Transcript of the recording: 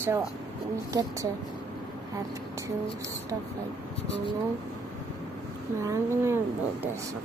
So we get to have two stuff like, oh no. Now I'm gonna build this.